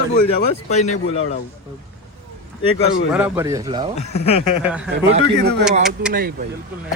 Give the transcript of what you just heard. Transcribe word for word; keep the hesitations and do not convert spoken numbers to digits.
બોલજા બસ, પછી નહીં બોલાવડાવું. એક વાર બોલજા. બરાબર છે લાવો. ખોટું કીધું મેં. આવતું નહીં ભાઈ. બિલકુલ નહીં.